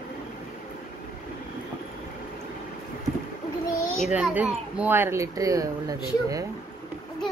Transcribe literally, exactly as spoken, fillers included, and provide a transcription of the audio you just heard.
இது வந்து மூவாயிரம் லிட்ரு உள்ளது இது.